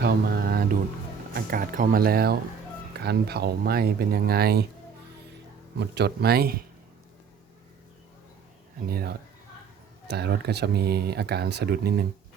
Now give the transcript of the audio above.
เข้ามาดูดอากาศเข้ามาแล้ว การเผาไหม้เป็นยังไง หมดจดไหม อันนี้เรา แต่รถก็จะมีอาการสะดุดนิดนึง